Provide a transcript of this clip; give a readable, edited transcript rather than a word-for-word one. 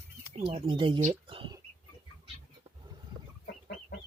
รอบนี้ได้เยอะ